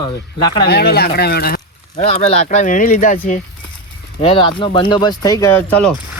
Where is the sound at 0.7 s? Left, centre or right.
Left.